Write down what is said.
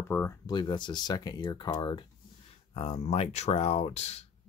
I believe that's his second year card. Mike Trout.